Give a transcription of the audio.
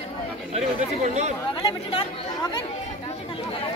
अरे उधर से बढ़ना। मिट्टी डाल।